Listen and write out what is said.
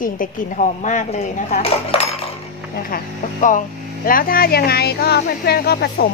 กิ่งแต่กลิ่นหอมมากเลยนะคะ นะคะก็กองแล้วถ้ายังไงก็เพื่อนๆก็ผสม